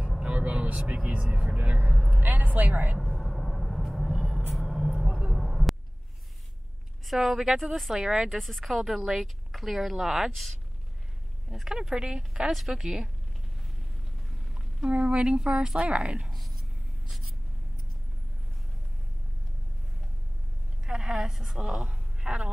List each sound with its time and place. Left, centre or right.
0.2 s vehicle: right
1.3 s a woman's voice: right
3.0 s vehicle: centre
4.5 s a sound: centre
7.1 s a woman's voice: centre
8.4 s speech: centre
11.9 s a woman's voice: centre
14.9 s a woman's voice: right
16.3 s whispering: centre
20.8 s a woman's voice: centre
21.8 s a sound: right